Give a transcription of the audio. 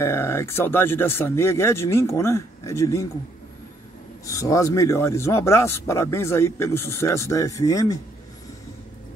Que saudade dessa nega. Ed Lincoln, né? Ed Lincoln. Só as melhores. Um abraço, parabéns aí pelo sucesso da FM.